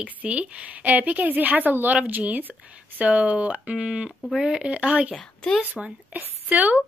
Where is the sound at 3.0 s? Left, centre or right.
Right.